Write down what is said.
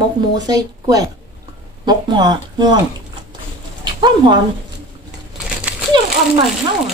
มกหมูใส่กล้วย หมกหม้อ พี่น้อง หอมหอม ยังอ่อมบ้านเฮา